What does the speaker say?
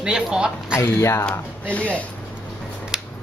เนฟอร์ส ไอ้ยา เรื่อยๆ